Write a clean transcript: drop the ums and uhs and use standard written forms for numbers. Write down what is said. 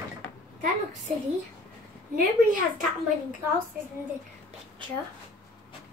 That looks silly. Nobody has that many glasses in the picture.